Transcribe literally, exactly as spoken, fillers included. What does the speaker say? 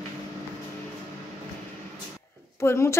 Pues muchas